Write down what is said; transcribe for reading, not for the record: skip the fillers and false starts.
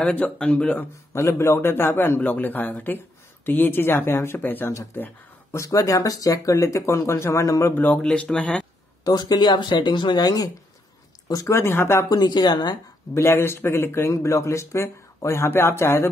जो अनब्लॉक मतलब ब्लॉक्ड है तो यहाँ पे अनब्लॉक लिखा आएगा, ठीक। तो ये चीज यहाँ पे से पहचान सकते हैं। उसके बाद यहाँ पे चेक कर लेते हैं कौन कौन से हमारे number block list में है। तो उसके लिए आप सेटिंग्स में जाएंगे, उसके बाद यहाँ पे आपको नीचे जाना है, ब्लैक लिस्ट पे क्लिक करेंगे, ब्लॉक लिस्ट पे, और यहाँ पे आप चाहे तो।